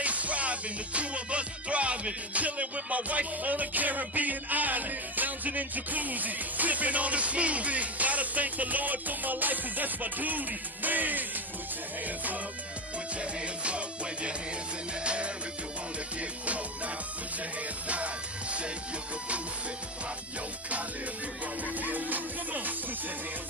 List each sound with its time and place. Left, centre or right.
0.0 s music: right
13.2 s music: right
21.8 s music: right